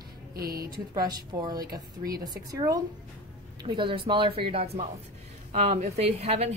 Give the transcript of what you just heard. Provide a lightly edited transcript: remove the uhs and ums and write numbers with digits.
A toothbrush for like a 3 to 6 year old because they're smaller for your dog's mouth. If they haven't